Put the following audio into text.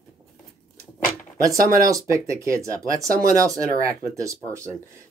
Let someone else pick the kids up. Let someone else interact with this person.